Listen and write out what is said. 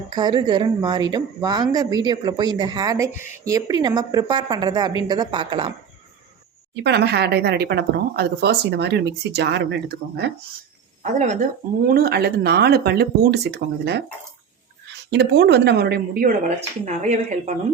கருகருன்னு மாறிடும். வாங்க வீடியோக்குள்ளே போய் இந்த ஹேர் டை எப்படி நம்ம ப்ரிப்பேர் பண்ணுறது அப்படின்றத பார்க்கலாம். இப்போ நம்ம ஹேர் டை தான் ரெடி பண்ண போகிறோம். அதுக்கு ஃபர்ஸ்ட் இந்த மாதிரி ஒரு மிக்சி ஜார் ஒன்று எடுத்துக்கோங்க. அதில் வந்து 3 அல்லது 4 பல்லு பூண்டு சேர்த்துக்கோங்க. இதில் இந்த பூண்டு வந்து நம்மளுடைய முடியோட வளர்ச்சிக்கு நிறையவே ஹெல்ப் பண்ணும்.